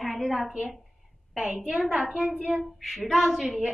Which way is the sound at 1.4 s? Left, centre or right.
Right.